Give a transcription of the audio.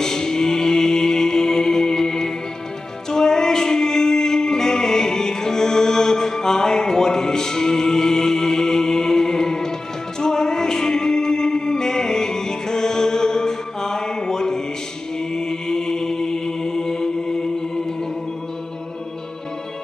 心，追寻那一颗爱我的心，追寻那一颗爱我的心。